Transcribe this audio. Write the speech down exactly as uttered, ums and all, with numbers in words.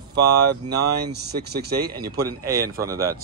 five nine six six eight, and you put an A in front of that.